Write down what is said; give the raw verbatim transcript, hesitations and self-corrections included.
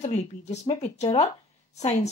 लिपि, जिसमें पिक्चर और साइंस।